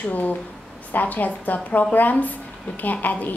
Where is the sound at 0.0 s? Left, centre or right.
Left.